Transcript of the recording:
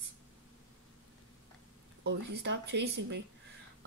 Oh, he stopped chasing me.